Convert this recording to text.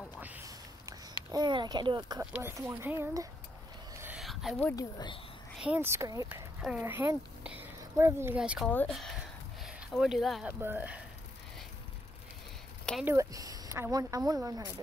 And I can't do it with one hand. I would do a hand scrape, or hand, whatever you guys call it. I would do that, but can't do it. I want to learn how to do it.